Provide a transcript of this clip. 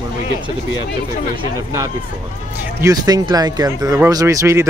When we get to the Beatific Vision, if not before. You think like the Rosary is really